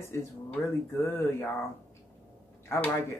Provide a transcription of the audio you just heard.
This is really good, y'all. I like it.